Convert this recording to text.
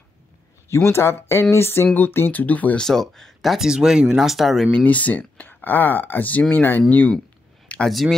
You won't have any single thing to do for yourself. That is where you now start reminiscing. Ah, assuming I knew. Assuming.